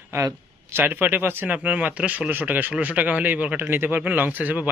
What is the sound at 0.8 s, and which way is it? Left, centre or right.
Speech, right.